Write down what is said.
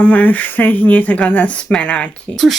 Mężczyźni, tylko desperaci. Coś.